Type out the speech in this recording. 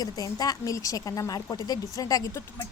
ಇರುತ್ತೆ ಅಂತ milk ಶೇಕನ್ನು ಮಾಡಿಕೊಟ್ಟಿದ್ದೆ. Different ಆಗಿತ್ತು ತುಂಬ.